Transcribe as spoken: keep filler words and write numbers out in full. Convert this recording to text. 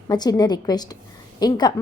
మా చిన్న రిక్వెస్ట్. ఇంకా.